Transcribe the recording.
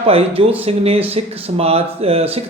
بھائی جودھ سنگھ نے سکھ سماج، سکھ۔